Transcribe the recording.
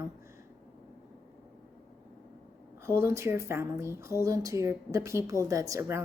Hold on to your family, hold on to the people that's around.